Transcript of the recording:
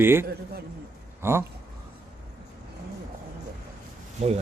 어?